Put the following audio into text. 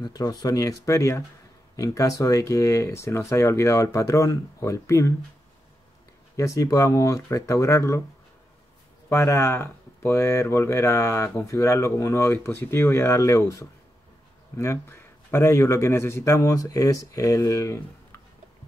Nuestro Sony Xperia en caso de que se nos haya olvidado el patrón o el PIN, y así podamos restaurarlo para poder volver a configurarlo como nuevo dispositivo y a darle uso, ¿ya? Para ello lo que necesitamos es el